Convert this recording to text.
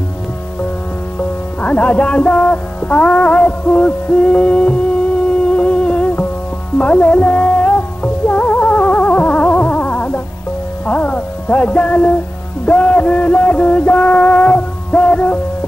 आंदा जांदा आपसी मन ले जांदा, आ सजन घर लग जा।